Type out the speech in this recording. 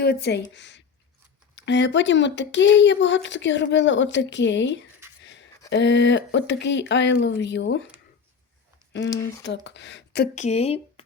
Оцей. Потім отакий, я багато таких робила, отакий. Отакий I love you. Так, такий.